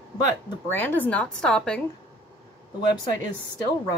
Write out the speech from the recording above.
But the brand is not stopping. The website is still running.